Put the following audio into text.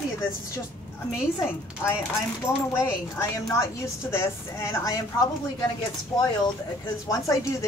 This is just amazing. I'm blown away. I am not used to this, and I am probably going to get spoiled because once I do